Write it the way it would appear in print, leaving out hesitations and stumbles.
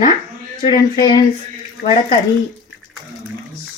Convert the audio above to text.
చూడండి friends, vada curry.